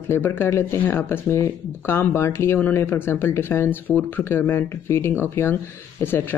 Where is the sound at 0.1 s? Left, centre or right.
Left.